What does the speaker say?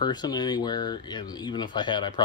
Person anywhere, and even if I had, I probably